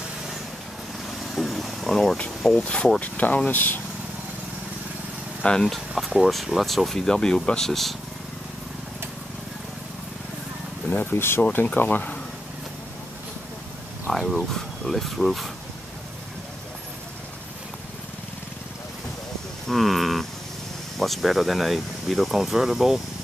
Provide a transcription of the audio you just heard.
Ooh, an old Ford Taunus. And of course lots of VW buses. In every sort and color. High roof, lift roof. What's better than a Beetle convertible?